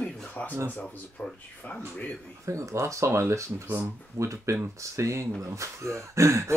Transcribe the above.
Even class myself as a Prodigy fan, really. I think the last time I listened to them would have been seeing them. Yeah.